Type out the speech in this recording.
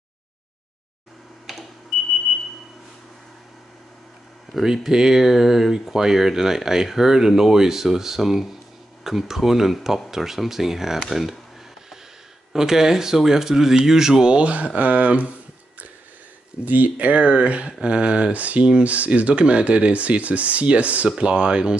Repair required, and I heard a noise, so some component popped or something happened. Okay, so we have to do the usual. The error seems is documented, and see it's a CS supply. I don't